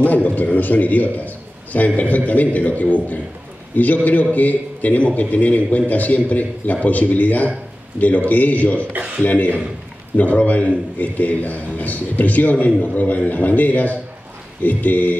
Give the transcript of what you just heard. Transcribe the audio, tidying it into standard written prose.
Malos, pero no son idiotas, saben perfectamente lo que buscan. Y yo creo que tenemos que tener en cuenta siempre la posibilidad de lo que ellos planean. Nos roban las expresiones, nos roban las banderas.